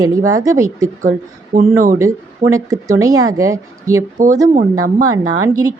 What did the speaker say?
தெளிவாக வைத்துக்கொள். உன்னோடு உனக்கு துணையாக எப்போதும் உன் அம்மா நான்.